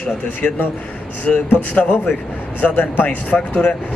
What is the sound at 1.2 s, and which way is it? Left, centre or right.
A man's voice, left.